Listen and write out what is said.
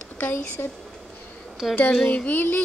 Acá dice Terribilis.